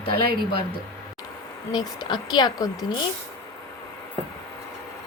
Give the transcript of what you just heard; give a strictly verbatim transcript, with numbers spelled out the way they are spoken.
ತಳ ಹಿಡಿಬಾರ್ದು. ನೆಕ್ಸ್ಟ್ ಅಕ್ಕಿ ಹಾಕ್ಕೊತೀನಿ.